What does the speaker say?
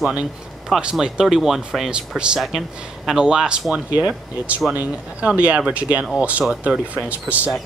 Running approximately 31 frames per second. And the last one here, it's running on the average again also at 30 frames per second.